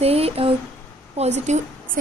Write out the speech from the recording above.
Positive.